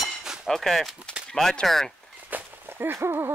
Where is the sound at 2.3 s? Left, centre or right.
Right.